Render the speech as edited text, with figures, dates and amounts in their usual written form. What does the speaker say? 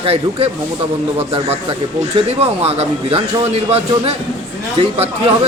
ঢুকে মমতা বন্দ্যোপাধ্যায়ের বার্তাকে পৌঁছে দেব এবং আগামী বিধানসভা নির্বাচনে যেই প্রার্থী হবে।